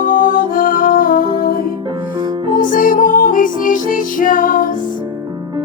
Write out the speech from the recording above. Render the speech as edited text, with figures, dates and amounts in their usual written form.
У зимовий сніжний час.